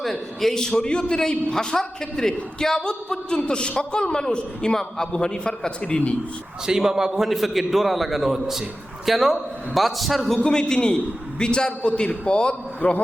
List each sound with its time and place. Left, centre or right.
0.0 s a man's voice: centre
0.8 s a man's voice: left
6.7 s a man's voice: centre
7.2 s a man's voice: centre
10.3 s a man's voice: centre